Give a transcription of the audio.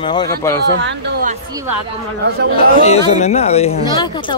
Mejor hija, para el sol. Ando así va, como los. Y eso no es nada, hija. No, es que hasta